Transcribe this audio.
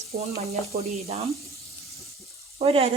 Spoon മഞ്ഞൾപ്പൊടി ഇടാം. ഒരു അര